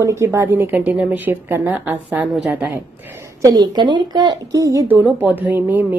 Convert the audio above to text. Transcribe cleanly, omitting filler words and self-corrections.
होने के बाद इन्हें कंटेनर में शिफ्ट करना आसान हो जाता है। चलिए, कनेर के ये दोनों पौधे में।